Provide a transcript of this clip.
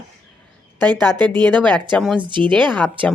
তাই তাতে দিয়ে দেবো 1 চামচ জিরে, হাফ চামচ।